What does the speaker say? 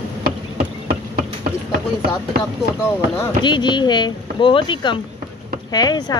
इसका कोई हिसाब किताब तो होता होगा ना? जी जी है, बहुत ही कम है हिसाब।